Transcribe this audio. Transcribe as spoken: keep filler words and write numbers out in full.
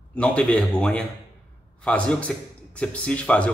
Não ter vergonha, fazer o que você, que você precisa fazer.